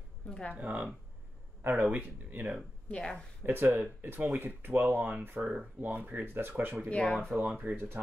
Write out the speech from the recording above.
Okay. I don't know. We could, you know. Yeah. It's one we could dwell on for long periods. That's a question we could dwell on for long periods of time.